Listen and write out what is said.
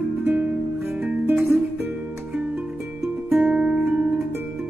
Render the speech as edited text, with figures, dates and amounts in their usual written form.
(no speech)